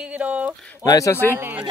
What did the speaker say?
No, eso sí.